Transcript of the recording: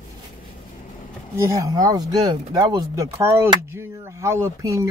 Yeah, that was good. That was the Carl's Jr. Jalapeno.